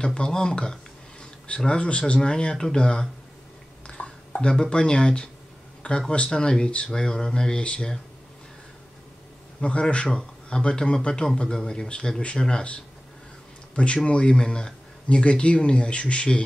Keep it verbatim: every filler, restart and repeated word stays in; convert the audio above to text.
Поломка, сразу сознание туда, дабы понять, как восстановить свое равновесие. Ну хорошо, об этом мы потом поговорим в следующий раз. Почему именно негативные ощущения?